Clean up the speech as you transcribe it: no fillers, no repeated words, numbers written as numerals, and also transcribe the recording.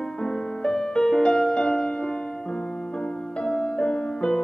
(no speech)